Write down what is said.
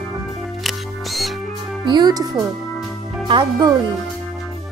Beautiful, ugly.